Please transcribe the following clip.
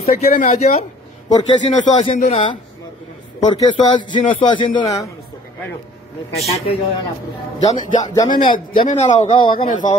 ¿Usted quiere me va a llevar? ¿Por qué si no estoy haciendo nada? ¿Por qué si no estoy haciendo nada? Bueno, mientras tanto yo veo la Llámeme al abogado, hágame el favor.